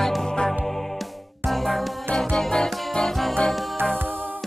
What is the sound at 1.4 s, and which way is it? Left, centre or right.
Music, centre.